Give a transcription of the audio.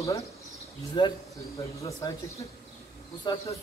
Olarak bizler çocuklarımıza sahip çıktık. Bu saatten